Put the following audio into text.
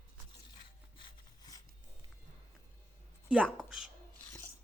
Jakoś.